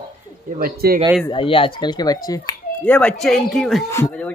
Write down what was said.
ये बच्चे गाइस, ये आजकल के बच्चे, ये बच्चे इनकी।